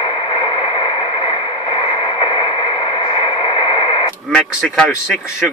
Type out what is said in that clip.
Mexico 6 Sugar.